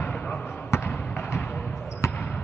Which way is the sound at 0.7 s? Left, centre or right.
Left.